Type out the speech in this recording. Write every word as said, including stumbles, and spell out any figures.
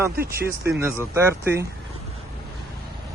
Чистий, не затертий.